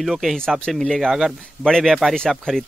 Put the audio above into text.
Kilo के हिसाब से मिलेगा अगर बड़े व्यापारी से आप खरीदते।